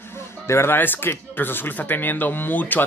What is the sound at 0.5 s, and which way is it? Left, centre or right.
Speech, left.